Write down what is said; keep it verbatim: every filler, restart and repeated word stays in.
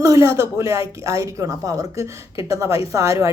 ഒന്നുമില്ലാത്ത പോലെ ആയി ആയിരിക്കണം. അപ്പോൾ അവർക്ക് കിട്ടുന്ന പൈസ ആരും.